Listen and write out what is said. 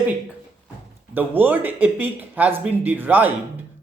Epic. The word epic has been derived